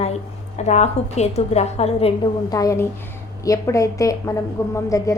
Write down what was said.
రాహు కేతు గ్రహాలు రెండు ఉంటాయని ఎప్పుడైతే మనం గుమ్మం దగ్గర.